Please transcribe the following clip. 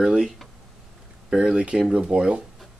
Barely came to a boil.